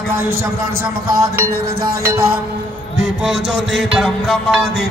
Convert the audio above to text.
आयुष्य प्राणसमुखाद् दीपो ज्योति परं ब्रह्म।